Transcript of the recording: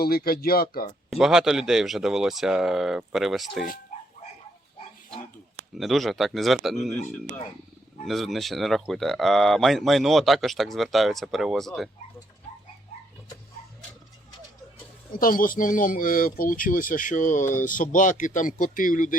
Велика дяка. Багато людей вже довелося перевести. Не дуже, так, не рахуйте. А майно також так звертаються перевозити. Ну, там в основному вийшло, що собаки, там коти у людей.